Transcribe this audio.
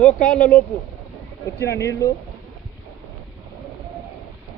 మోకాళ్ళ లోపు వచ్చిన నీళ్లు.